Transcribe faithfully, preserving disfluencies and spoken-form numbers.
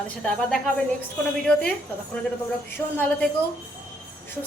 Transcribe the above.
তাদের সাথে আবার দেখা হবে নেক্সট কোনো ভিডিওতে। ততক্ষণের জন্য তোমরা ভীষণ ভালো থেকো, সুস্থ।